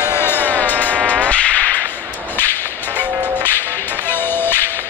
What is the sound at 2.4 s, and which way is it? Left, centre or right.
Whip, left.